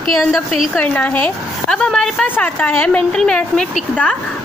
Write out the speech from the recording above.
के अंदर फिल करना है। अब हमारे पास आता है मेंटल मैथ में टिक the.